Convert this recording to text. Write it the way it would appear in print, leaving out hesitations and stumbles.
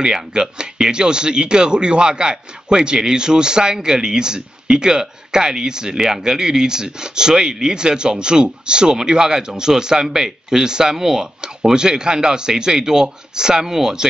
2个，也就是一个氯化钙会解离出3个离子，一个钙离子，2个氯离子，所以离子的总数是我们氯化钙总数的3倍，就是3摩尔。我们所以看到谁最多？3摩尔最。